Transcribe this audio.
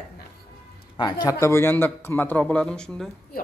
Narxi. Ha, katta bo'lganda qimmatroq bo'ladimi shunda? Yo'q.